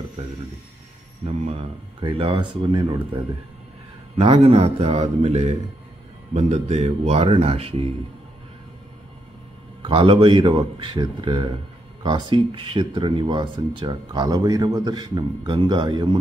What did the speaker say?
ಬರ್ತಾ ಇದೆ ನೋಡಿ, ನಮ್ಮ ಕೈಲಾಸವನ್ನೇ ನೋಡ್ತಾ ಇದೆ. ನಾಗನಾಥ ಆದಮೇಲೆ ಬಂದದ್ದೇ ವಾರಣಾಸಿ, ಕಾಲಭೈರವ ಕ್ಷೇತ್ರ, ಕಾಶಿ ಕ್ಷೇತ್ರ ನಿವಾಸಂಚ ಕಾಲಭೈರವ ದರ್ಶನಂ, ಗಂಗಾ ಯಮುನಾ.